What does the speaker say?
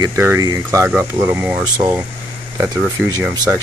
Get dirty and clog up a little more, so that the refugium section.